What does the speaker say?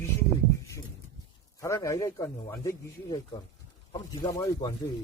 귀신이에요, 귀신. 사람이 아니라니까요. 완전 귀신이라니까. 한번 뒤가봐요, 완전히.